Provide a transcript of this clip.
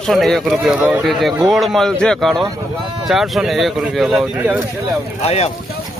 401 રૂપિયા ભાવ થયો છે. ગોળ માલ છે કાળો, 401 રૂપિયા ભાવ થયો છે.